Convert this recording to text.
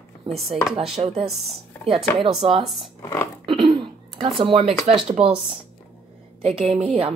Let me see, did I show this? Yeah, tomato sauce. Got some more mixed vegetables. They gave me